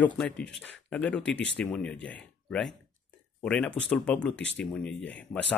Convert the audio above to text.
Na iti Diyos. Nagadu ti testimonyo jay, right? Uray ni Apostol Pablo, testimonyo jay.